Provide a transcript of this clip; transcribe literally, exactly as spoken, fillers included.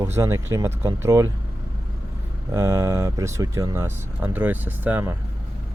Двохзонний клімат-контроль е, присутній у нас, Android-система.